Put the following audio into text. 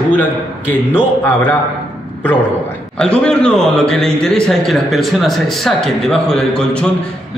Aseguran que no habrá prórroga. Al gobierno lo que le interesa es que las personas saquen debajo del colchón.